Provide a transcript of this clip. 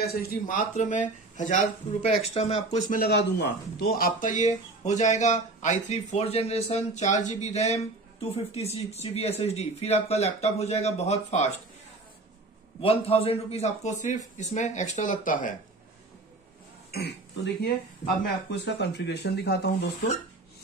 SSD मात्र मैं 1000 रुपए एक्स्ट्रा मैं आपको इसमें लगा दूंगा। तो आपका ये हो जाएगा i3 4th generation, 4 GB RAM, 256 GB SSD। फिर आपका लैपटॉप हो जाएगा बहुत फास्ट। 1000 रुपीज आपको सिर्फ इसमें एक्स्ट्रा लगता है। तो देखिए, अब मैं आपको इसका कॉन्फ़िगरेशन दिखाता हूं दोस्तों।